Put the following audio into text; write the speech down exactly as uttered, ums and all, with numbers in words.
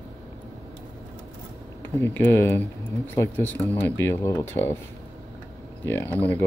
Pretty good. Looks like this one might be a little tough. Yeah, I'm gonna go.